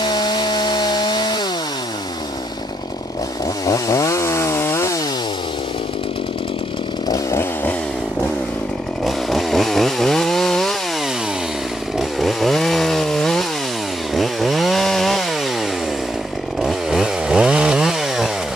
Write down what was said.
(no speech)